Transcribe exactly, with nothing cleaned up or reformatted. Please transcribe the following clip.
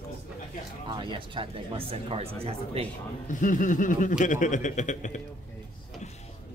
Ah, yes, chat deck must set cards, so it has to think.